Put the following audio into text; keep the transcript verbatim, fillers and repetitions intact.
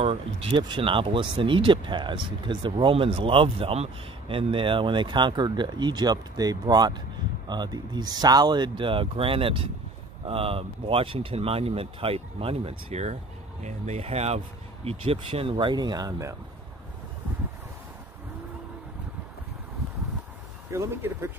Egyptian obelisks than Egypt has, because the Romans loved them, and the, uh, when they conquered Egypt, they brought uh, the, these solid uh, granite uh, Washington Monument type monuments here, and they have Egyptian writing on them. Here, let me get a picture.